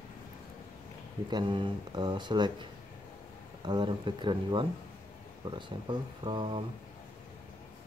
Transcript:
You can select alarm background you want. For example, from.